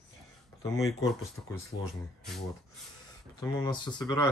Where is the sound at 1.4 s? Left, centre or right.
Centre.